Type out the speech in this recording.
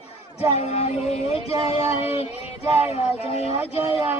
जय हे जय हे जय जय जय।